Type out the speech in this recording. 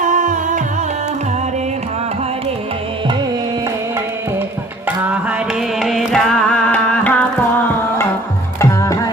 Hare Hare, Hare Ram.